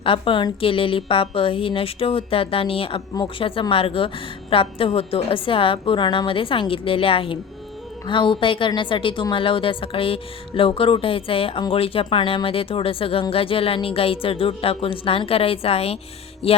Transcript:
आपण केलेली पाप ही नष्ट होतात आणि मोक्षाचा मार्ग प्राप्त होतो असे पुराणामध्ये सांगितलेले आहे. हा उपाय करण्यासाठी तुम्हाला उद्या सकाळी लवकर उठायचं आहे. आंघोळीच्या पाण्यामध्ये थोडंसं गंगाजल आणि गाईचं दूध टाकून स्नान करायचं आहे. या.